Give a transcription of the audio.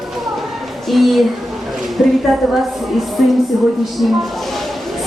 І привітати вас із цим сьогоднішнім.